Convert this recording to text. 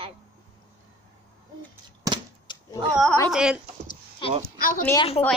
My turn. What? Mia.